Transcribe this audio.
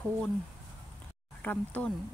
คนลำต้น